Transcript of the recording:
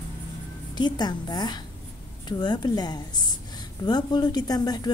Ditambah 12. 20 ditambah